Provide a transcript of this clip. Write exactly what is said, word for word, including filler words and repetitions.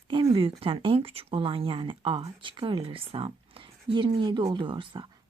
En büyükten en küçük olan yani A çıkarılırsa yirmi yedi oluyorsa.